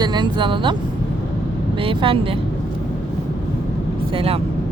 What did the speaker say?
Ellerinizi alalım. Beyefendi. Selam.